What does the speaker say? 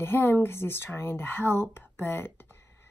To him because he's trying to help, but